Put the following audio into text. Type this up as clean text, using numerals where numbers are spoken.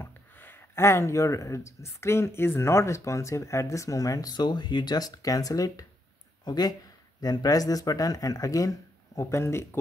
And your screen is not responsive at this moment, so you just cancel it. Okay, then press this button and again open the